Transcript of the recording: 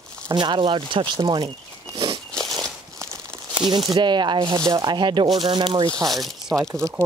I'm not allowed to touch the money. Even today, I had to order a memory card so I could record.